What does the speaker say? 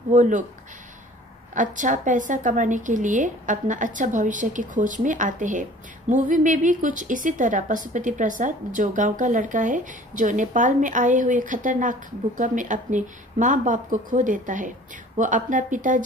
वो लोग अच्छा पैसा कमाने के लिए अपना अच्छा भविष्य की खोज में आते हैं। मूवी में भी कुछ इसी तरह पशुपति प्रसाद, जो गांव का लड़का है, जो नेपाल में आए हुए खतरनाक भूकंप में अपने माँ बाप को खो देता है, वो अपना पिता।